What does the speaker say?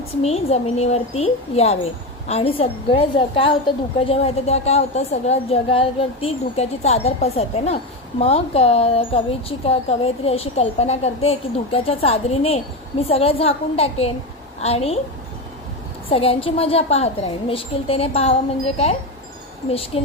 मी जमिनीवरती यावे. आणि सगळे काय होतं, धुकं जेव्हा येतं तेव्हा काय होतं, सगळं जगावरती धुक्याची चादर पसरते ना. मग कवयित्री अशी कल्पना करते की धुक्याच्या चादरीने मी सगळं झाकून टाकेन आणि सगळ्यांची मजा पाहत राहीन. मिश्किलतेने पाहावं म्हणजे काय? मिश्किल.